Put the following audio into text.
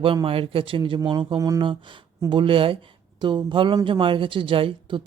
একবার মায়ের কাছে নিজের মনোকামনা বলে আয়। তো ভাবলাম যে মায়ের কাছে যাই। তো।